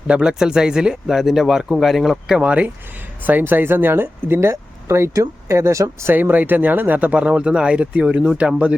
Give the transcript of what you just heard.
XXL സൈസിൽ അതിന്റെ വർക്കും കാര്യങ്ങളൊക്കെ മാറി. സെയിം സൈസ് തന്നെയാണ്. ഇതിന്റെ റേറ്റും ഏകദേശം സെയിം റേറ്റ് തന്നെയാണ്. നേരത്തെ പറഞ്ഞ പോലെ തന്നെ 1150.